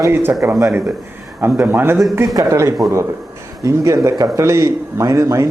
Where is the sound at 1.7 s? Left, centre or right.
Right.